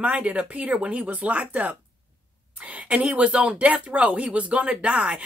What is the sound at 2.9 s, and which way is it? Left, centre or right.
Speech, right.